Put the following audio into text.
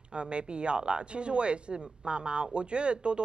没必要啦。其实我也是妈妈，我觉得多多。